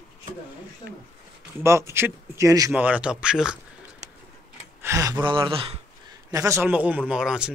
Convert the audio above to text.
2 dənə, 3 dənə. Bax, iki geniş mağara tapmışıq. Hə, buralarda nəfəs almaq olmur mağaranın içində.